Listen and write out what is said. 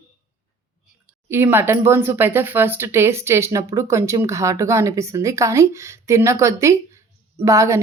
ఈ mutton bone soup అయితే first taste చేసినప్పుడు కొంచెం ఘాటుగా అనిపిస్తుంది, కానీ తిన్న కొద్దీ బాగా.